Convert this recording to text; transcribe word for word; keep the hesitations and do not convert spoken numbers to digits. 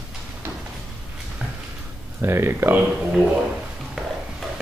There you go. Good boy.